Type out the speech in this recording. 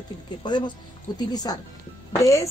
Que podemos utilizar. De